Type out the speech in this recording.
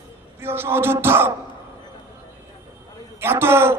প্রিয় সহযোদ্ধা, এত।